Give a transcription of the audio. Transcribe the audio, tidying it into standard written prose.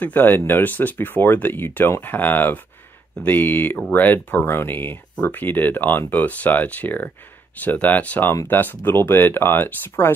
Think that I had noticed this before, that you don't have the red Peroni repeated on both sides here. So that's a little bit surprising.